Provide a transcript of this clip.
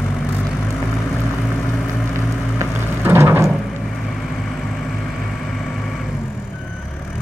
(no speech)